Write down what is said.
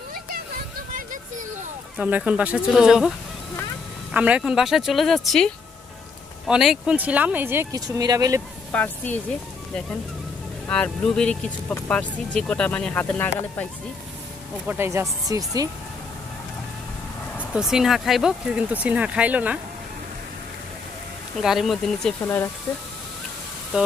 তো আমরা এখন বাসায় চলে যাব। আমরা এখন বাসায় চলে যাচ্ছি। অনেকক্ষণ ছিলাম। এই যে কিছু মিরাবেলে পারছি, এই যে দেখেন, আর ব্লুবেরি কিছু পারছি, যে কটা মানে হাতে নাগালে পাইছি ও কটাই জাস্ট ছিঁড়ছি। তো সিনহা খাইবো, কিন্তু সিনহা খাইলো না, গাড়ির মধ্যে নিচে ফেলা রাখছে। তো।